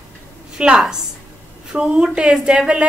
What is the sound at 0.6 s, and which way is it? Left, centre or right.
A woman's voice, centre.